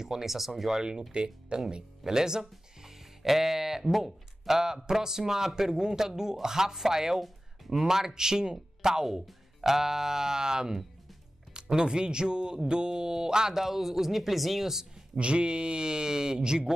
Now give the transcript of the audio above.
Condensação de óleo ali no T também, beleza? Bom, próxima pergunta do Rafael Martinthal. No vídeo do... os niplezinhos de